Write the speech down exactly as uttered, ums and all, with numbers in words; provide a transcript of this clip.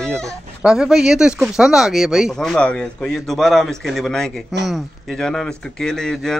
ये तो राफे भाई, ये तो इसको पसंद आ गई है भाई। पसंद आ गया इसको। ये दोबारा हम इसके लिए बनाएंगे। हम्म। ये जो है ना, हम इसके केले जो है।